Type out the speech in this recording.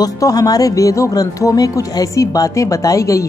दोस्तों, हमारे वेदों ग्रंथों में कुछ ऐसी बातें बताई गई